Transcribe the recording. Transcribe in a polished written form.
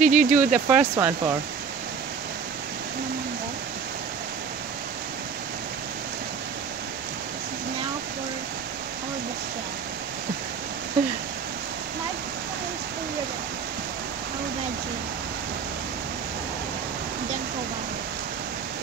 Did you do the first one for? Mango. This is now for Harbisha. My one is for ribbon. How veggie. And then for virus.